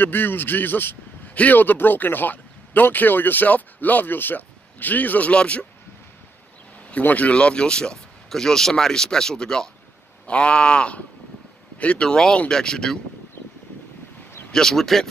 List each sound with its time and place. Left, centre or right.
0.0 s a man's voice: left
5.3 s speech: left
7.0 s speech: left; by 13.0 s centre
14.5 s speech: centre